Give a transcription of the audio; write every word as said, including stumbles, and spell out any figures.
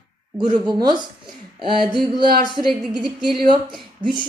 grubumuz. E, duygular sürekli gidip geliyor. Güçlü.